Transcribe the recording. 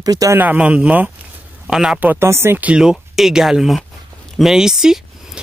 Plutôt un amendement en apportant 5 kilos également. Mais ici,